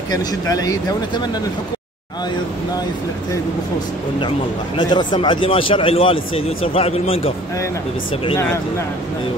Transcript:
نشد على ايدها، ونتمنى ان الحكومة عايض نايف العتيبي بخصوص. والنعم والله، إحنا درسنا مع الإمام الشرعي الوالد سيد يوسف رفاعي بالمنقف. اي نعم. بالسبعينات. نعم.